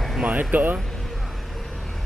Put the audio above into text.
Mở hết cỡ.